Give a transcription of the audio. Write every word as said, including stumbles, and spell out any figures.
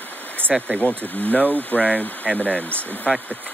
Except they wanted no brown M and M's. In fact, the